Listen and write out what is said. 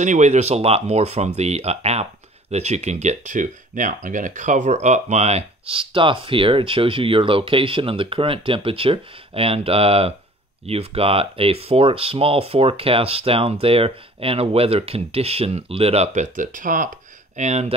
Anyway, there's a lot more from the app that you can get to. Now, I'm going to cover up my stuff here. It shows you your location and the current temperature, and you've got a small forecast down there and a weather condition lit up at the top. And